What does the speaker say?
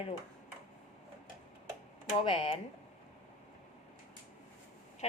ลูก วอแหวน